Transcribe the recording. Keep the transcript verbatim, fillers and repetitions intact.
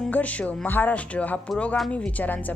संघर्ष महाराष्ट्र हा पुरोगामी विचारांचा.